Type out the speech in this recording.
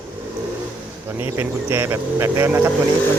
ตัวนี้เป็นกุญแจแบบเดิมนะครับ ตัวนี้